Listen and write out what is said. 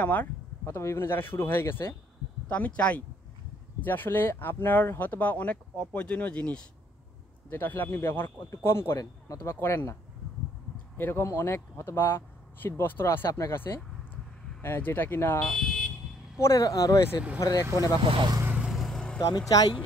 আমার হয়তো বিভিন্ন জায়গায় শুরু হয়ে গেছে। তো আমি চাই যে আসলে আপনার হয়তোবা অনেক অপ্রয়োজনীয় জিনিস যেটা আসলে আপনি ব্যবহার একটু কম করেন নতুবা করেন না, এরকম অনেক হয়তোবা শীতবস্ত্র আছে আপনার কাছে, যেটা কিনা পরে রয়েছে ঘরের এক কোণে বা কোথাও। তো আমি চাই।